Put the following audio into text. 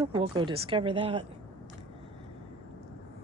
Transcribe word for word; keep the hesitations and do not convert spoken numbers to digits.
We'll go discover that.